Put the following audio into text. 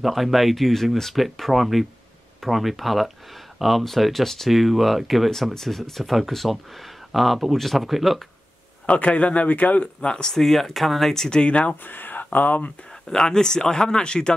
That I made using the split primary palette. So just to give it something to focus on. But we'll just have a quick look. Okay, then there we go. That's the Canon 80D now. And this, I haven't actually done